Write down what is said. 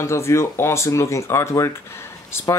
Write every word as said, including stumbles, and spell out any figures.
Of you, awesome looking artwork. Spider.